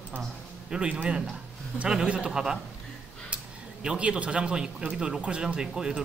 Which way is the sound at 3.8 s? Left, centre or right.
Centre.